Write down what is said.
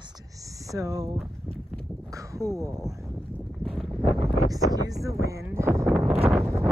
So cool. Excuse the wind.